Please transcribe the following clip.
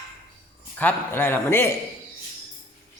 ครับ อะไรล่ะ มานี่